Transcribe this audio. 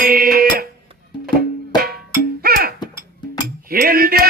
ಹಿಂದೆ.